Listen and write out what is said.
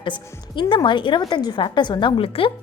இந்த மாதிரி 25 ஃபேக்டர்ஸ் வந்து அவங்களுக்கு.